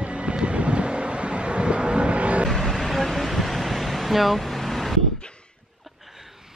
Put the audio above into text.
No.